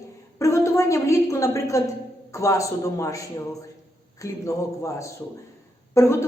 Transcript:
Приготування влітку, наприклад, квасу домашнього, хлібного квасу. Приготування.